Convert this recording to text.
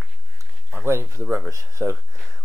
I'm waiting for the rubbers, so.